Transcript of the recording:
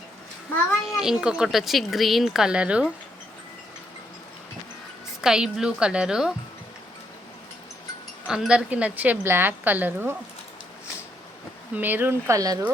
ఇంకొకటి వచ్చి green colour, sky blue colour, అందరికీ నచ్చే black colour, maroon colour.